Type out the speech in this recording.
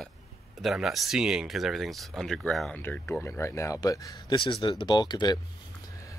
that I'm not seeing because everything's underground or dormant right now. But this is the bulk of it.